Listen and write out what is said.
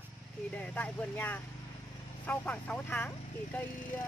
Thì để tại vườn nhà, sau khoảng 6 tháng thì cây.